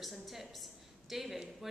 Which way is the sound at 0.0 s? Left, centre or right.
Centre.